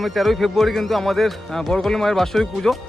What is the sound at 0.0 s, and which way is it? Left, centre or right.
Speech, centre.